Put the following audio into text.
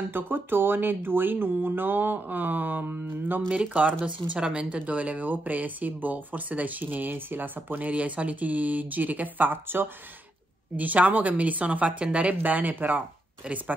Cotone 2 in 1, non mi ricordo sinceramente dove li avevo presi, boh, forse dai cinesi, la saponeria, i soliti giri che faccio. Diciamo che me li sono fatti andare bene, però rispetto